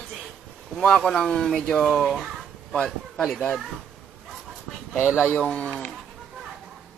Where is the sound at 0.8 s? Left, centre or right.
Centre.